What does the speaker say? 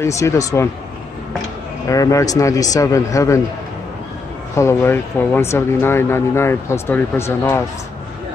You see this one, Air Max 97 Heaven colorway for $179.99 plus 30% off.